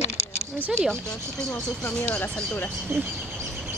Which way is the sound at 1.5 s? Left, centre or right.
Left.